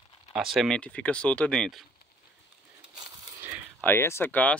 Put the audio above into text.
A semente fica solta dentro. Aí essa casca.